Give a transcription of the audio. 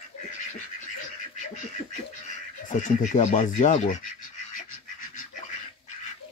Essa tinta aqui é a base de água.